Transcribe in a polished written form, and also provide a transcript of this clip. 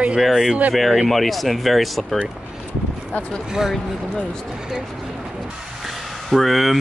Very, very muddy and very slippery. That's what worried me the most. Room.